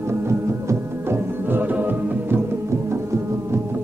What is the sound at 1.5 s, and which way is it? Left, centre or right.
Music, right.